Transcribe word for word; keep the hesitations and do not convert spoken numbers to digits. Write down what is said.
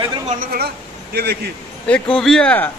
इधर मारना थोड़ा, ये देखिए। एक वो भी है।